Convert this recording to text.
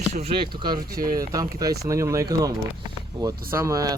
Вже, як то кажуть, там китайці на ньому наекономили. От, саме.